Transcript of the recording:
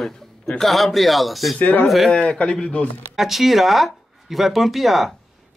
O carro abre alas. Terceira é calibre 12. Atirar e vai pampear.